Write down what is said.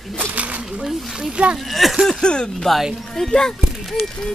Wait, wait lang. Bye. Wait lang. Wait, wait.